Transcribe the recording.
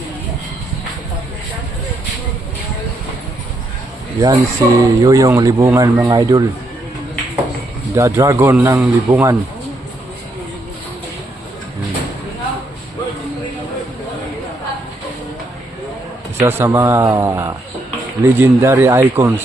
Yan si Yoyong Libungan, mga idol. The Dragon ng Libungan. Yan. Isa sa mga legendary icons.